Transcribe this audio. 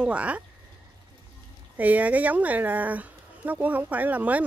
Quả. Thì cái giống này là nó cũng không phải là mới.